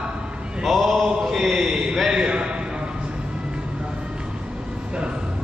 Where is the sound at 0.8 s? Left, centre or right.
Centre.